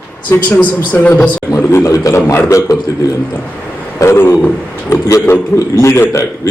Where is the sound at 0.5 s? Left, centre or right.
Left.